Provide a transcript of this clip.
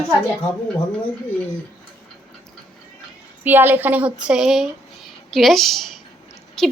খাবো, ভালো লাগবে। পিয়াল এখানে হচ্ছে কি বেশ।